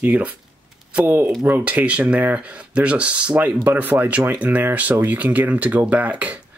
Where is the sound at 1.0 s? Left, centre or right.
Right.